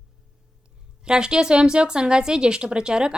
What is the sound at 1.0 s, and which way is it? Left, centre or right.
A woman's voice, centre.